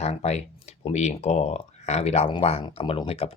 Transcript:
ทางไป ผมเองก็หาเวลาว่างๆเอามาลงให้กับ